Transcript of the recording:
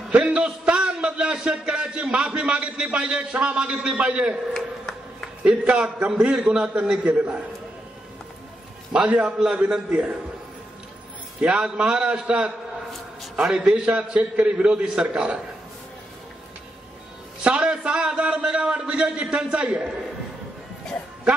हिंदुस्तान मधल्या शेतकऱ्याची माफी मागितली पाहिजे, क्षमा मागितली पाहिजे. इतका गंभीर गुन्हा त्यांनी केलेला आहे. माझी आपल्याला विनंती आहे की आज महाराष्ट्रात आणि देशात शेतकरी विरोधी सरकार आहे. 6,500 मेगावॅट विजेची टंचाई आहे.